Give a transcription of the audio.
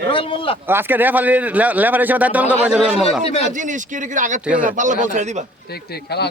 আজকে রেফারি হিসেবে দায়িত্ব পালন করবে রুয়েল মোল্লা। জিনিস কি করে আঘাত করে পাল্লা বল ছেড়ে দিবা। ঠিক ঠিক খেলা।